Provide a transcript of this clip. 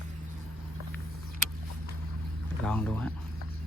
ลองดูฮะ